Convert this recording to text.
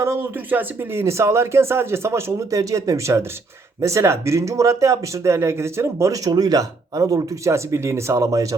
Anadolu Türk siyasi birliğini sağlarken sadece savaş yolunu tercih etmemişlerdir. Mesela 1. Murat ne yapmıştır değerli arkadaşlarım? Barış yoluyla Anadolu Türk siyasi birliğini sağlamaya çalışmıştır.